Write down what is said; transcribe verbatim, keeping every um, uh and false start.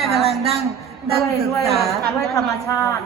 กำลังนั่งนั่ง ด้วยด้วย ศึกษา ด้วยธรรมชาติ